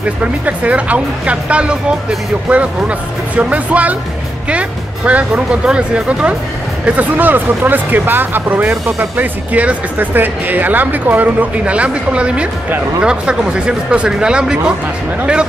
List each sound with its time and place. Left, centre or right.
0.0 s speech: right
7.0 s speech: right; by 14.6 s centre